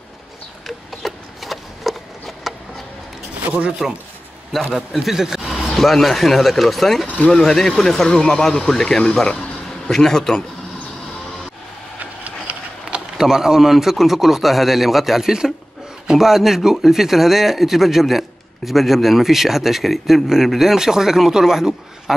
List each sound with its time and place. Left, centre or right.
0.7 s a sound: centre
3.4 s speech: right
4.7 s speech: centre
5.8 s a man's voice: centre
12.9 s a sound: centre
13.2 s a man's voice: centre